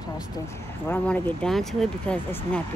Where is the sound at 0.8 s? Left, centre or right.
Centre.